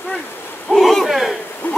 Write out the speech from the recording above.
3.